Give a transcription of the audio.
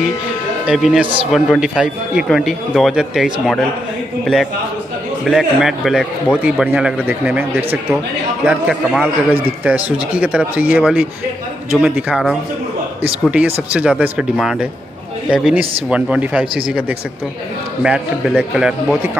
Avenis 125 E20 2023 model, black matte black, बहुत ही बढ़िया लग रहा है देखने में। देख सकते हो यार क्या कमाल का गज दिखता है। सुजुकी की तरफ से ये वाली जो मैं दिखा रहा हूँ स्कूटी, ये सबसे ज़्यादा इसका डिमांड है। एवेनिस 125 cc का देख सकते हो, matte black colour, बहुत ही।